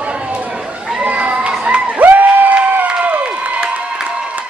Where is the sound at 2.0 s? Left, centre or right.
Right.